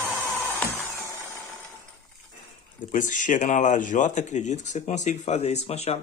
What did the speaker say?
Depois que chega na lajota, acredito que você consiga fazer isso com a chave.